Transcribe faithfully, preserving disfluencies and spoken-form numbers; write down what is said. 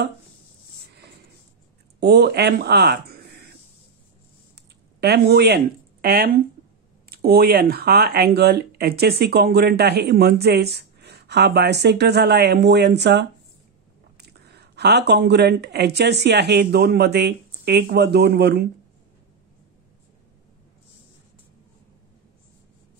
O M R M O N M O N हा angle H S C congruent आहे, म्हणजेच हा bisector झाला एम ओ एनचा. हा congruent H S C आहे दोन मध्ये, एक व दोन वरून.